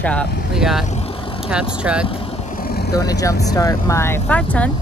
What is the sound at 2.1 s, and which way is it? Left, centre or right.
Vehicle, left.